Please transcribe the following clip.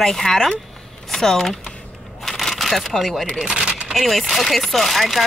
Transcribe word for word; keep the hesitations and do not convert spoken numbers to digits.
I had them, so that's probably what it is. Anyways, okay, so I got